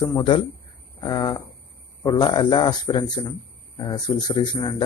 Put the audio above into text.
മുതൽ ഉള്ള എല്ലാ ആസ്പിറൻസിനും സിവിൽ സർവീസിന് വേണ്ട.